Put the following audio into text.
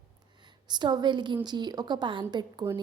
Stove వెలిగించి ఒక pan పెట్టుకొని.